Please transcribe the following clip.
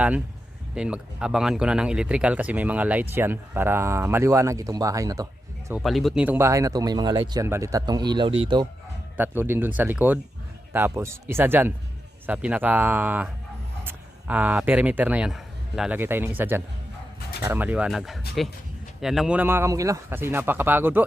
Then mag-abangan ko na ng electrical kasi may mga lights yan para maliwanag itong bahay na to. So palibot nitong bahay na to may mga lights yan. Bali tatlong ilaw dito, tatlo din dun sa likod, tapos isa dyan sa pinaka perimeter na yan. Lalagay tayo ng isa dyan para maliwanag. Okay. Yan lang muna mga kamukil, no? Kasi napakapagod po.